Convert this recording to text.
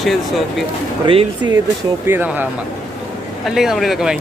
Reels ചെയ്ത് shop ചെയ്ത മഹാന്മാർ അല്ലെങ്കിൽ നമ്മളിതൊക്കെ വാങ്ങിക്കും.